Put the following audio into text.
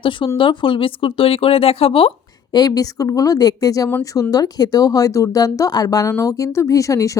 এত সুন্দর ফুল বিস্কুট তৈরি করে দেখাবো। এই বিস্কুটগুলো দেখতে যেমন সুন্দর, খেতেও হয় দুর্দান্ত, আর বানানোও কিন্তু ভীষণই।